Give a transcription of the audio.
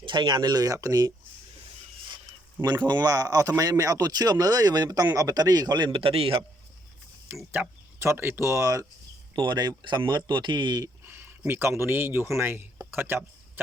ใช้งานได้เลยครับตัวนี้ เหมือนเขาว่าเอาทำไมไม่เอาตัวเชื่อมเลยมันต้องเอาแบตเตอรี่เขาเล่นแบตเตอรี่ครับ จับช็อตไอตัวได submerse ตัวที่ มีกล่องตัวนี้อยู่ข้างในเขาจับ